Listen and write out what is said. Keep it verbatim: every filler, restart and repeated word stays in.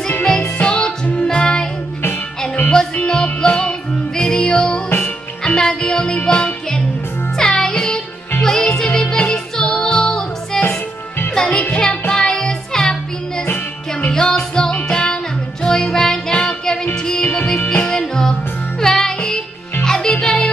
Made soldier mine, and it wasn't all blows and videos. Am I the only one getting tired? Why is everybody so obsessed? Money can't buy us happiness. Can we all slow down and enjoy right now? Guarantee we'll be feeling alright. Everybody.